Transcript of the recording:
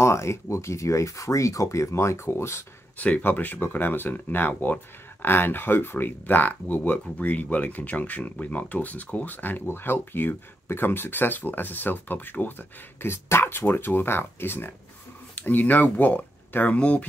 I will give you a free copy of my course, So You Published a Book on Amazon, Now What? And hopefully that will work really well in conjunction with Mark Dawson's course, and it will help you become successful as a self-published author, because that's what it's all about, isn't it? And you know what? There are more